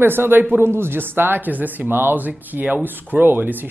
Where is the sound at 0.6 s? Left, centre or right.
Right.